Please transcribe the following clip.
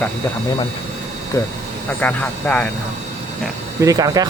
าสที่จะทำให้มัน เกิดอาการหักได้นะครับเนี่ยวิธีการแก้